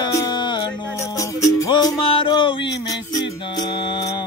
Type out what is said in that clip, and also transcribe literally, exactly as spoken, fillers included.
O mar ou imensidão.